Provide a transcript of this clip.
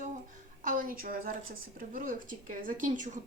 Але нічого, я зараз це все приберу, як тільки закінчу.